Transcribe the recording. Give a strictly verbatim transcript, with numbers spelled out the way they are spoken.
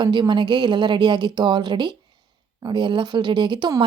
ಬಂದ್ವಿ ಮನೆಗೆ. ಇಲ್ಲೆಲ್ಲ ರೆಡಿ ಆಗಿತ್ತು ಆಲ್ರೆಡಿ. ನೋಡಿ, ಎಲ್ಲ ಫುಲ್ ರೆಡಿ ಆಗಿತ್ತು.